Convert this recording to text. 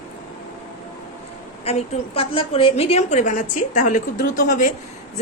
আমি একটু পাতলা করে মিডিয়াম করে বানাচ্ছি, তাহলে খুব দ্রুত হবে।